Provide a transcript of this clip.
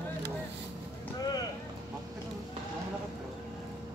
全く何もなかったら。